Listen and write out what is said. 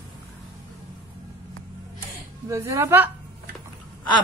Belajar apa?